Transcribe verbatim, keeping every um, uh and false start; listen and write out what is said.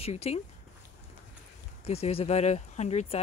Shooting, because there's about a hundred.